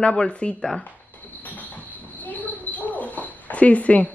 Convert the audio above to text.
Una bolsita. Sí.